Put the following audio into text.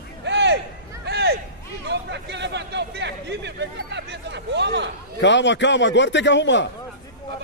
Ei! Ei! De novo, pra que levantar o pé aqui, meu? Meter a cabeça na bola! Calma, calma, agora tem que arrumar.